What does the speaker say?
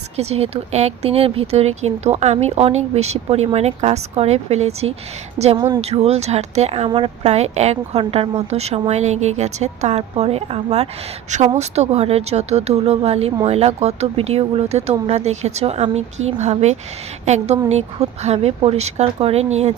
আজকে যেহেতু একদিনের ভিতরে কিন্তু আমি অনেক বেশি পরিমাণে কাজ করে ফেলেছি, যেমন ঝুল ঝাড়তে আমার প্রায় 1 ঘন্টার মতো সময় লেগে গেছে। তারপরে আবার সমস্ত ঘরের যত ধুলোবালি ময়লা গত ভিডিওগুলোতে তোমরা দেখেছো আমি কিভাবে একদম নিখুঁতভাবে পরিষ্কার করে নিয়েছি।